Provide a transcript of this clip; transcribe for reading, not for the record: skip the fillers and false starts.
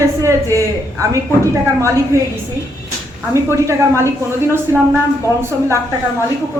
হয়েছে যে আমি কোটি টাকার মালিক হয়ে গেছি। আমি কোটি টাকার মালিক কোনোদিনও ছিলাম না, বরঞ্চ আমি লাখ টাকার মালিকও।